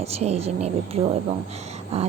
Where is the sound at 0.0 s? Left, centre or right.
Right.